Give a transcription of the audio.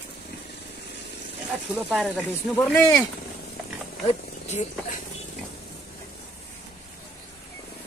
यसलाई ठुलो पारेर बेच्नुपर्ने।